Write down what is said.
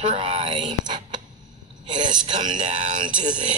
Prime. It has come down to this.